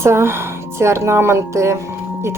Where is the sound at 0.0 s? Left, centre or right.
Right.